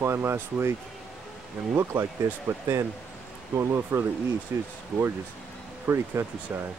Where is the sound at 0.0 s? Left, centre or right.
Right.